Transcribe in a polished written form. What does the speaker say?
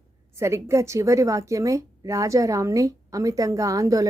సరిగ్గా చివరి వాక్యమే రాజారాంని అమితంగా ఆందోళన.